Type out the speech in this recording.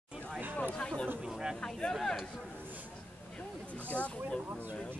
These guys floating around. High school. These guys floating around.